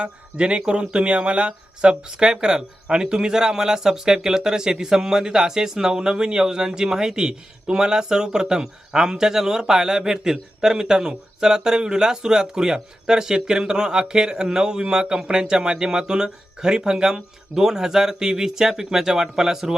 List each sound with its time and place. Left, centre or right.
0.0 s speech: right